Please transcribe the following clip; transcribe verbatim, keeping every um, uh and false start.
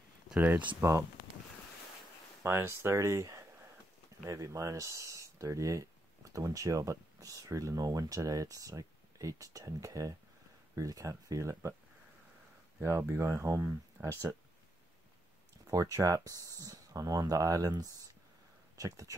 Today it's about minus thirty, maybe minus thirty-eight with the wind chill, but it's really no wind today. It's like eight to ten K. Really can't feel it, but yeah, I'll be going home. I set four traps on one of the islands. Check the